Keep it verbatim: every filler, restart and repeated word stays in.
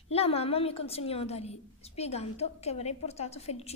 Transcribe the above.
La mamma mi consegnò ad Ali, spiegando che avrei portato felicità.